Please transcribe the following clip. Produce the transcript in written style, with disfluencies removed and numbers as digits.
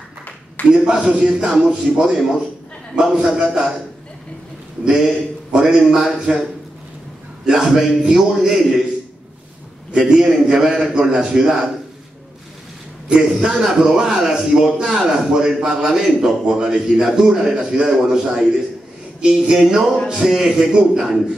Y de paso, si estamos, si podemos, vamos a tratar de poner en marcha las 21 leyes que tienen que ver con la ciudad, que están aprobadas y votadas por el Parlamento, por la legislatura de la Ciudad de Buenos Aires, y que no se ejecutan.